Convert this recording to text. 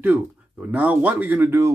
So now what we're going to do,